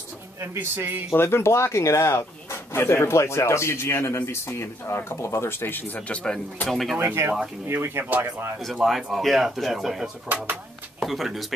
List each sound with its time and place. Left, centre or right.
0.6 s speech: right
1.1 s speech: left
5.9 s speech: centre
6.7 s speech: centre
7.2 s speech: right
8.8 s speech: centre
10.2 s speech: right
11.0 s speech: centre